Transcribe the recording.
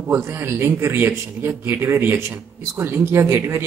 बोलते हैं link reaction या गेटवे रिएक्शन। इसको लिंक या गेटवे।